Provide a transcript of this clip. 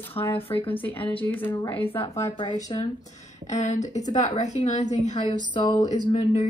Higher frequency energies and raise that vibration. And it's about recognizing how your soul is maneuvering.